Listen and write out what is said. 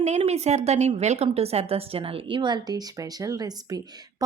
నేను మీ శారదాని. Welcome to Sharada's channel. ఇవాల్టి special recipe.